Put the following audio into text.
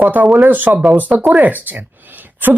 কথা বলে সব ব্যবস্থা করে এসছেন।